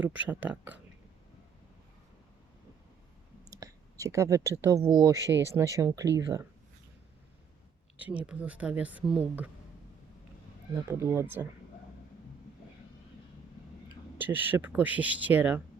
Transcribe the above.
Grubsza tak. Ciekawe, czy to włosie jest nasiąkliwe. Czy nie pozostawia smug na podłodze. Czy szybko się ściera.